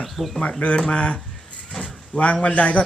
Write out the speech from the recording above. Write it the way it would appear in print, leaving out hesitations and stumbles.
ปุ๊บมาเดินมา วางบันไดก็